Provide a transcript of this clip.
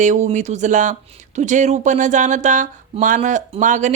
देऊ मी तुझला. तुझे रूप न जाणता मागणे.